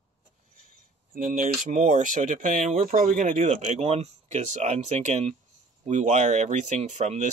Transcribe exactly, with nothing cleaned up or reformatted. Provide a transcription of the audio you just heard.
And then there's more. So depending, we're probably gonna do the big one, 'cause I'm thinking we wire everything from this.